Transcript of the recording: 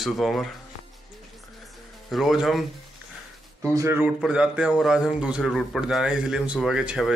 तोमर। रोज हम दूसरे रूट पर जाते हैं और आज हम दूसरे रूट पर जा रहे हैं, इसलिए हम सुबह के 6 बजे।